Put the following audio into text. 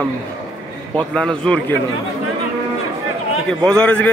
Otlarni zo'r keldi. Aka, bozoringizni.